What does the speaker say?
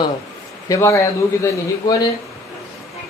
हे बघा, या दोघी जणी. ही कोण आहे?